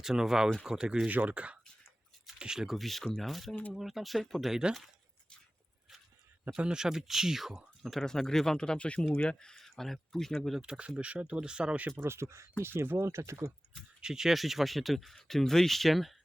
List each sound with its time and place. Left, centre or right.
0.0 s speech: centre
1.0 s speech: right
2.4 s speech: centre
2.7 s speech: centre
6.4 s speech: right
6.7 s speech: centre
8.0 s speech: centre
10.6 s speech: right
12.0 s speech: right
12.6 s speech: right
14.0 s speech: centre